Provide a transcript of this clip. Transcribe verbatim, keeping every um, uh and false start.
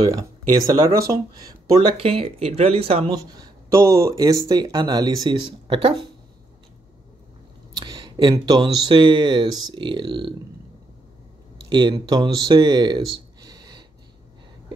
Esa es la razón por la que realizamos todo este análisis acá. Entonces, el, entonces,